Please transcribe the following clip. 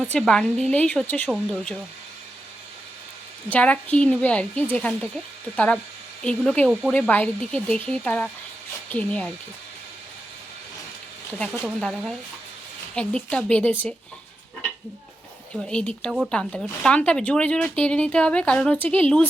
হচ্ছে বান্ডিলেই হচ্ছে সৌন্দর্য। যারা কিনবে আর কি যেখান থেকে, তো তারা এগুলোকে ওপরে বাইরের দিকে দেখেই তারা কেনে আর কি। তো দেখো তোমার দাদাভাই একদিকটা বেঁধেছে, এবার এই দিকটাকেও টানতে হবে, টানতে হবে, জোরে জোরে টেনে নিতে হবে, কারণ হচ্ছে কি লুজ।